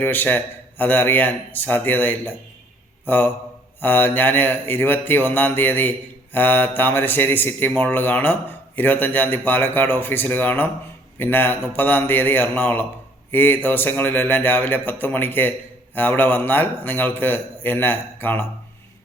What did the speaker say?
പക്ഷേ അതറിയാൻ സാധ്യതയില്ല. അപ്പോൾ ഞാൻ 21-ാം തീയതി താമരശ്ശേരി സിറ്റി മോളിൽ കാണും, 25-ാം തീയതി പാലക്കാട് ഓഫീസിൽ കാണും, പിന്നെ 30-ാം തീയതി എറണാകുളം. ഈ ദിവസങ്ങളിലെല്ലാം രാവിലെ 10 മണിക്ക് അവിടെ വന്നാൽ നിങ്ങൾക്ക് എന്നെ കാണാം.